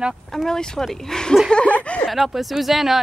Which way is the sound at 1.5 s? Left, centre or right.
Left.